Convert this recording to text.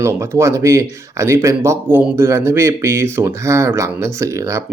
หลวงพ่อทวดนะพี่ อันนี้เป็นบล็อกวงเดือนนะพี่ปี 05 หลังหนังสือนะครับ